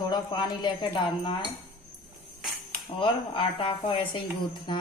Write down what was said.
थोड़ा पानी लेकर डालना है और आटा को ऐसे ही गूंथना।